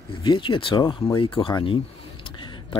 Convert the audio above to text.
Wiecie co, moi kochani?